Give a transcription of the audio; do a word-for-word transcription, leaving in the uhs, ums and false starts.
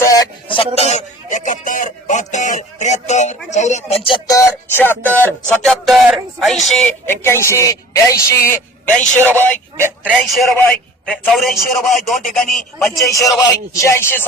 सत्तर, एकाहत्तर, बहात्तर, त्र्याहत्तर, चौऱ्याहत्तर, पंच्याहत्तर, शहात्तर, सत्याहत्तर, ऐंशी, एक्क्याऐंशी, ब्याऐंशी, ब्याऐंशी रुपये, त्र्याऐंशी रुपये, चौऱ्याऐंशी रुपये, दोन ठिकाणी, पंच्याऐंशी रुपये, शहाऐंशी.